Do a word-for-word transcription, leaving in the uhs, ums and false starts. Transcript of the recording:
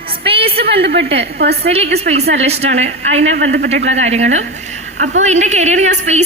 Space ബന്ധപ്പെട്ട് personally എനിക്ക് space നല്ല ഇഷ്ടമാണ്, അതിനെ ബന്ധപ്പെട്ടിട്ടുള്ള കാര്യങ്ങൾ. അപ്പോൾ എന്റെ കരിയർ ഞാൻ സ്പേസ്.